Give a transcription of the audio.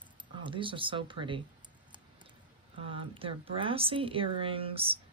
Oh, these are so pretty. They're brassy earrings.